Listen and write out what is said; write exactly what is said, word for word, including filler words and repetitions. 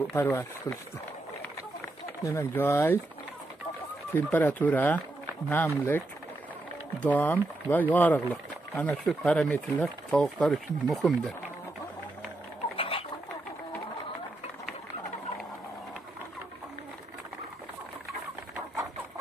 Parvarish qilishdi. Demak, joy, temperatura, namlik, dom va yorug'lik. Ana shu parametrlar tovuqlar uchun muhimdir.